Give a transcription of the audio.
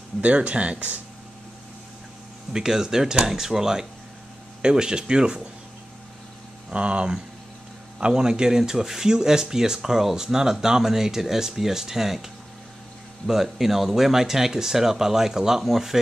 Their tanks, because their tanks were like, it was just beautiful. I want to get into a few SPS corals, not a dominated SPS tank, but you know, the way my tank is set up, I like a lot more fish.